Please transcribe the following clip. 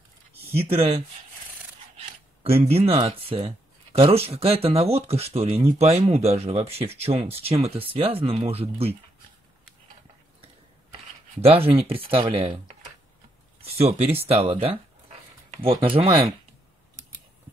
Хитрая комбинация. Короче, какая-то наводка, что ли? Не пойму даже вообще, с чем это связано может быть. Даже не представляю. Все, перестало, да? Вот, нажимаем.